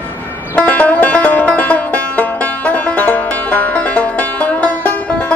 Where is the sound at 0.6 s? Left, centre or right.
Left.